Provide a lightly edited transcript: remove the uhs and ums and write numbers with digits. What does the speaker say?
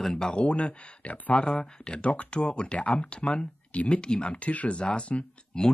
Barone, der Pfarrer, der Doktor und der Amtmann, die mit ihm am Tische saßen,